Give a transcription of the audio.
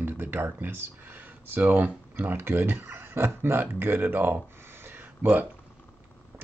Into the darkness. So not good, not good at all. But